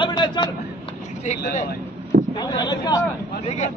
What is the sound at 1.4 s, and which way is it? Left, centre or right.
Speech, left.